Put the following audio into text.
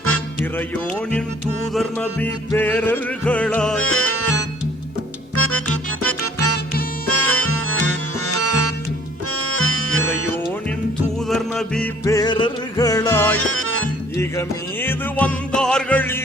இறையோனின் தூதர் நபி பேரர்களாய். இறையோனின் தூதர் நபி பேரர்களாய் இக மீது வந்தார்கள்.